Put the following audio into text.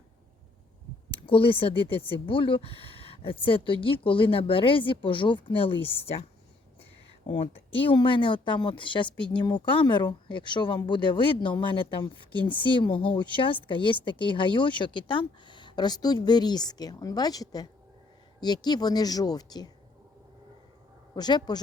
Коли садити цибулю, це тоді, коли на березі пожовкне листя. От. І у мене отам, от, зараз підніму камеру, якщо вам буде видно, у мене там в кінці мого участка є такий гайочок, і там ростуть берізки. Он, бачите, які вони жовті. Вже.